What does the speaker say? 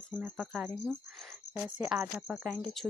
से मैं पका रही हूँ। ऐसे आधा पकाएंगे।